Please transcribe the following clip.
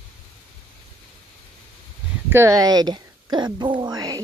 Good. Good boy.